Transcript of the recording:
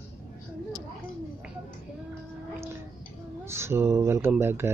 So welcome back guys.